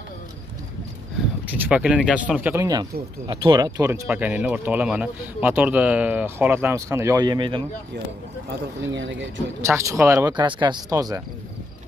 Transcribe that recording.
Uchinchi поколение gaz установка qilinganmi? To'rt. Ha, to'rt, to'rtinchi поколение, o'rtoqlar, mana motorda holatlarimiz qanday? Yog' yemaydimi? Yo'q. Motor qilinganiga 3 oy. Chaqchuqalari bor, краска si toza.